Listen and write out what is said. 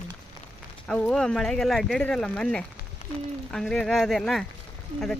ಅವು ಮಳೆಗೆಲ್ಲ ಅಡ್ಡಾಡಿರಲ್ಲ ಮೊನ್ನೆ ಅಂಗಡಿಯಾಗ ಅದೆಲ್ಲ, ಅದಕ್ಕೆ.